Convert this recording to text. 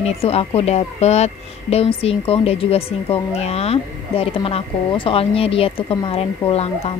Ini tuh aku dapet daun singkong dan juga singkongnya dari teman aku, soalnya dia tuh kemarin pulang.